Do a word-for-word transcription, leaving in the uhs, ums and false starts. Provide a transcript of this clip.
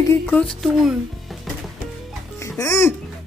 Get close to one.